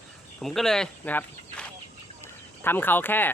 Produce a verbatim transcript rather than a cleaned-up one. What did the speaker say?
ผมก็เลยนะครับ ทำเขาแค่